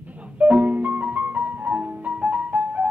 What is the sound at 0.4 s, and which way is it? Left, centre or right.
Music, right.